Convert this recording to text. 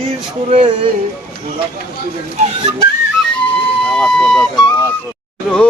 সুরে। নামাজ পড়তেছে, নামাজ।